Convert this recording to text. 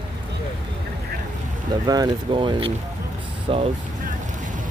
The van is going south.